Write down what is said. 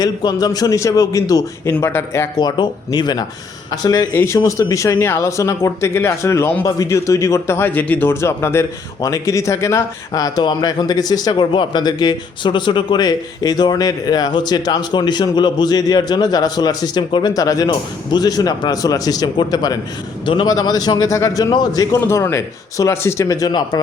Self consumption হিসেবেও কিন্তু inverter 1 ওয়াটও নিবে না। আসলে এই সমস্ত বিষয় নিয়ে আলোচনা করতে গেলে আসলে লম্বা ভিডিও তৈরি করতে হয়, যেটি ধৈর্য আপনাদের অনেকেরই থাকে না। তো আমরা এখন থেকে চেষ্টা করব আপনাদেরকে ছোট ছোট করে এই ধরনের হচ্ছে টার্মস কন্ডিশনগুলো বুঝিয়ে দেওয়ার জন্য। যারা সোলার সিস্টেম করবেন তারা যেন বুঝে শুনে আপনারা সোলার সিস্টেম করতে পারেন। ধন্যবাদ আমাদের সঙ্গে থাকার জন্য। যে কোনো ধরনের সোলার সিস্টেমের জন্য আপনারা।